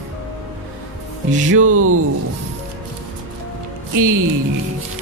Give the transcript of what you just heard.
U, E.